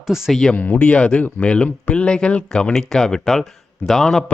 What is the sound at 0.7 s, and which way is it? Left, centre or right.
Speech, left.